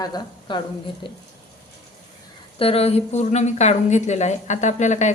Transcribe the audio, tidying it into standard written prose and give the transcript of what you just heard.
धागा काढून घेते. तर हे पूर्ण मी काढून घेतलेलं आहे. आता आपल्याला काय